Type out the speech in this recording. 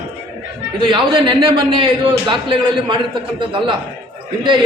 ಇದು ಯಾವುದೇ ನಿನ್ನೆ ಮೊನ್ನೆ ಇದು ದಾಖಲೆಗಳಲ್ಲಿ ಮಾಡಿರ್ತಕ್ಕಂಥದ್ದಲ್ಲ. ಹಿಂದೆ.